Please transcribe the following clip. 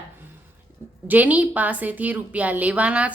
જેની પાસેથી રૂપિયા લેવાના.